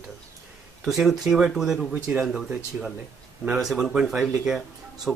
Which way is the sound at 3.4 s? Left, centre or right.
Centre.